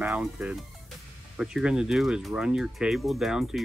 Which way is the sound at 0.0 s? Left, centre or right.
Centre.